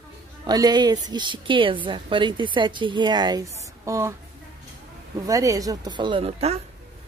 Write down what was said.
Olha esse, que chiqueza, R$ 47, ó. No varejo eu tô falando, tá?